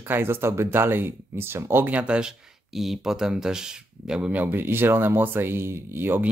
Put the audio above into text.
Kai zostałby dalej mistrzem ognia też i potem też jakby miałby i zielone moce i